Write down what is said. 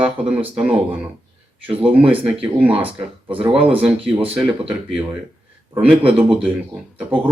Заходами встановлено, що зловмисники у масках позривали замки в оселі потерпілої, проникли до будинку та